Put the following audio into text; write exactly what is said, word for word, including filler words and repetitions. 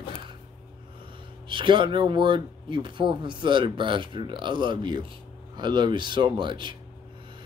Scott Norwood, you poor pathetic bastard. I love you. I love you so much.